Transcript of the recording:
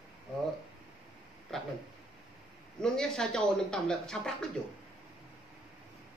Prăk anŭn. Anŭn yơh sa čô anŭn tăm lĕ sa prăk đôč yơh.